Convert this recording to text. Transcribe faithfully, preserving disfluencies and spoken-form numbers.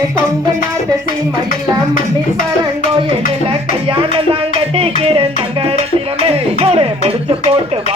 கொங்கு நாட்டு சீமையில மன்னீஸ்வரன் கோயிலில கல்யாணம் தான் கட்டிக்கிறேன் தங்கரத்தினமே. முடிச்சு போட்டு.